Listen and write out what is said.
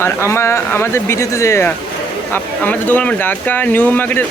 আর আমাদের ভিডিওতে যে আমাদের দোকান ঢাকা নিউ মার্কেটের।